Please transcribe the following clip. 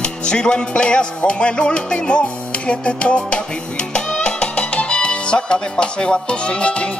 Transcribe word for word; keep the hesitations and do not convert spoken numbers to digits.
Si lo empleas como el último que te toca vivir. Saca de paseo a tus instintos.